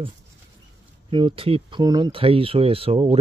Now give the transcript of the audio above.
이 테이프는 다이소에서.